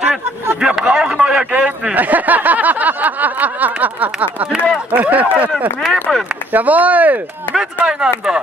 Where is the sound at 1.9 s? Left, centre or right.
Right.